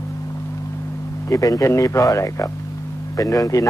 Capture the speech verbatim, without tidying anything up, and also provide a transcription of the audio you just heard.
ที่เป็นเช่นนี้เพราะอะไรครับ เป็นเรื่องที่